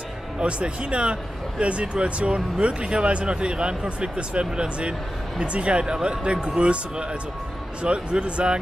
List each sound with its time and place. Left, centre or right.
0.4 s speech: right